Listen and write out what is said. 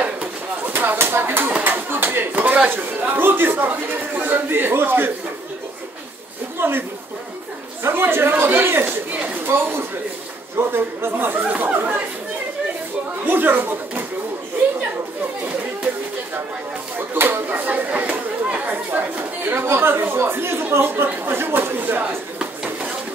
Вот так, вот так, и тут бей. Заворачивай. Руки! Ручки! Уклоны. Короче, работай вместе. Поуже. Что ты размашистый стал? Уже работай. Вот тут, вот так. И работай, работай. Снизу по животику ударь.